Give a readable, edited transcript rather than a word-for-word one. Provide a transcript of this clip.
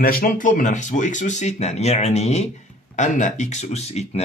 هنا شنو مطلوب منا؟ نحسبوا x أس 2، يعني أن x أس 2.